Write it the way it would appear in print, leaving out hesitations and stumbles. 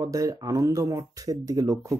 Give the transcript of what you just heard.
বন্দ্যোপাধ্যায়ের আনন্দমঠের দিকে লক্ষ্য।